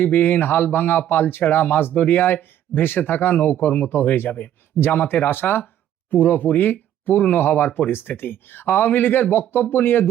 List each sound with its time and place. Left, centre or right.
0.0 s speech: left